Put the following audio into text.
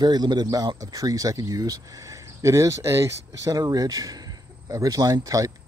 Very limited amount of trees I could use. It is a center ridge, a ridgeline type.